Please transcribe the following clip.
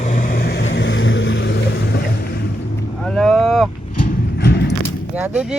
Hello યાદુજી.